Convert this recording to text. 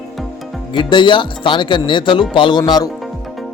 గిడ్డయ్య, స్థానిక నేతలు పాల్గొన్నారు.